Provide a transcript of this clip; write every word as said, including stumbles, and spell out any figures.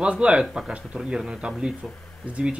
Возглавит пока что турнирную таблицу с девятью.